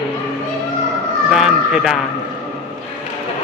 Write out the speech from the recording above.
ด้านเพดาน